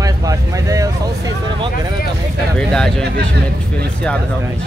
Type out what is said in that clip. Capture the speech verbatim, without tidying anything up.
Mais baixo, mas é só o sensor, é mó grana também. É verdade, é um investimento diferenciado realmente.